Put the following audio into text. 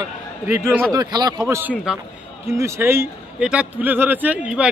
রেডিওর মাধ্যমে খেলার খবর শুনতাম, কিন্তু সেই এটা তুলে ধরেছে ইবা।